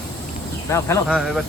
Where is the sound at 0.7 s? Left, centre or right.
Centre.